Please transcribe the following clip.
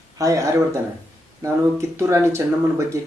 Hi Aryavardhana, ನಾನು ಕಿತ್ತೂರು ರಾಣಿ ಚೆನ್ನಮ್ಮನ ಬಗ್ಗೆ.